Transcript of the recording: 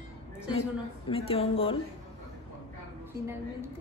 6-1. Metió un gol. Finalmente.